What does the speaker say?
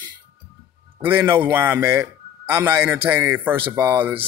Glenn knows where I'm at. I'm not entertaining it, first of all.